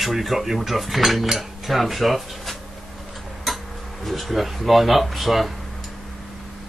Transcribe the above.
Sure you've got your Woodruff key in your camshaft, and it's going to line up. So.